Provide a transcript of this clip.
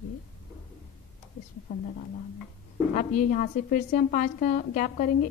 ये इसमें फंदा डाला हमने। अब ये यहाँ से फिर से हम 5 का गैप करेंगे।